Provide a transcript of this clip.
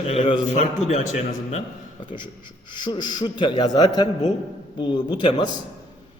En azından. Farklı bir açı en azından. Bakın şu ya zaten bu temas.